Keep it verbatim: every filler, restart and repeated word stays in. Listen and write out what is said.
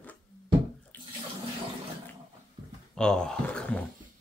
Oh, come on.